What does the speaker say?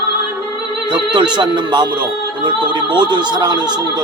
벽돌 쌓는 마음으로 오늘 또 우리 모든 사랑하는 성도.